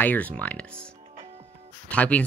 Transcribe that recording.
Minus. Typing.